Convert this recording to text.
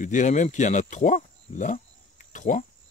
Je dirais même qu'il y en a trois, là, trois.